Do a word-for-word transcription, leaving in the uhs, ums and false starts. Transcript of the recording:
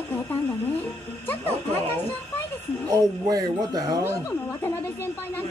くれたんだね。ちょっとパーカッションっぽいですね。 Oh wait, what the hell? ルートの渡辺先輩なんて。